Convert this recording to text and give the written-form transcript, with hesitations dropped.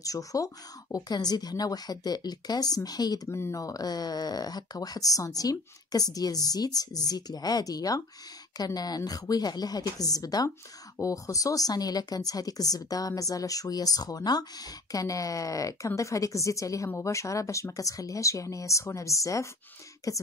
تشوفوا. وكنزيد هنا واحد الكاس محيد منه هكا واحد سنتيم، كاس ديال الزيت العادية، كنخويها على هذيك الزبدة، وخصوصا الا كانت هذيك الزبدة مازال شوية سخونة كنضيف هذيك الزيت عليها مباشرة باش ما كتخليهاش يعني سخونة بزاف.